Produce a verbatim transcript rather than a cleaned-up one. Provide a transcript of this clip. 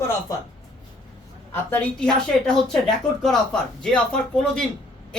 করা অফার, আপনার ইতিহাসে এটা হচ্ছে রেকর্ড করা অফার, যে অফার কোনোদিন।